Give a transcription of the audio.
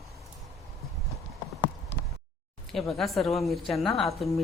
हे बघा, सर्व मिरच्यांना आतून.